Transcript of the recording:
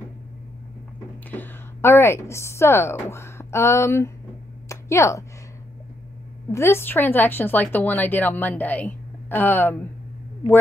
All right, so, yeah, this transaction's like the one I did on Monday, where